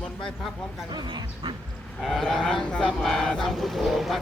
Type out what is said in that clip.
มนต์ไหว้พระพร้อมกัน Arahaṃ sammāsambuddho.